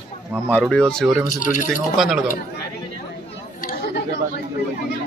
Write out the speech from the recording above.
वहाँ मारोड़ी और सिहोरी में से जो जीतेगा वो कानड़ का।